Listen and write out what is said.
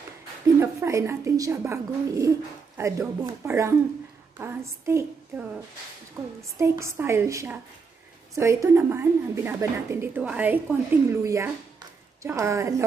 Pina-fry natin siya bago i-adobo. Parang steak style siya. So, ito naman, ang binabad natin dito ay konting luya, tsaka